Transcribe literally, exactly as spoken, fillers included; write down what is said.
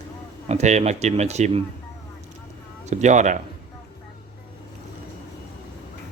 มาเทมากินมาชิม สุดยอดอ่ะ